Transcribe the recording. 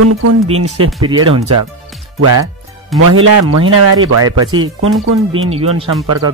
कुन कुन दिन सेफ पिरियड हुन्छ वा महिला महिनावारी भएपछि कुन कुन दिन यौन सम्पर्क।